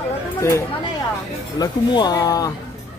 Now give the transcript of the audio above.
Lawv kuj muaj.